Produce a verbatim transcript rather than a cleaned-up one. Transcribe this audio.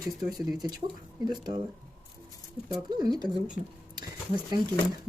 Чисто ось, дивіться, чпок і достала. Отак, ну, мені так зручно. Гостренький він.